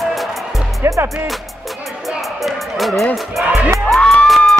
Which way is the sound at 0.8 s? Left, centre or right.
Right.